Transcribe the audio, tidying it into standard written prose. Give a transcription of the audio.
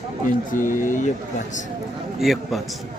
यांचे 1.5. 1.5.